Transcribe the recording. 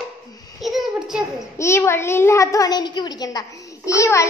ഇതൊന്ന് പിടിച്ചോക്ക്. ഈ വള്ളിയില്ലാത്തവനെ എനിക്ക് പിടിക്കണ്ട. ഈ വള്ളി.